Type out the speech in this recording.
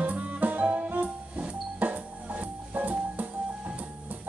(no speech)